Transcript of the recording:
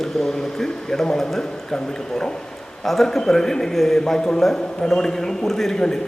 இருக்கிறவர்களுக்கு இடம் அளந்து காண்பிக்க போகிறோம். அதற்கு பிறகு நீங்கள் பாக்கியுள்ள நடவடிக்கைகள் பூர்த்தி இருக்க வேண்டியிருக்கு.